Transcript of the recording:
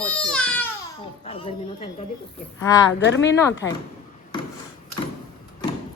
હા, ગરમી ન થાય.